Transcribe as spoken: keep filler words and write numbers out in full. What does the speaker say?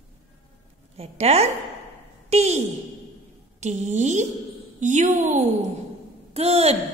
Letter T. T U. Good.